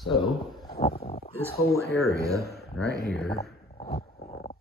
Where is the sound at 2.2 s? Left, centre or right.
Centre.